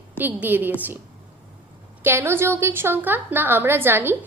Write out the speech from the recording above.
Tick দিয়ে দিয়েছি। কেন যৌগিক সংখ্যা? না, আমরা জানি।